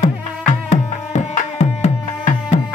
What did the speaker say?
(no speech)